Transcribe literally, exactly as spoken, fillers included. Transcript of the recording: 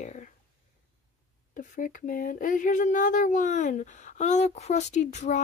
The frick, man. And here's another one. Another crusty dry.